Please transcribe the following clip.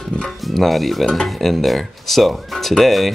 Not even in there. So today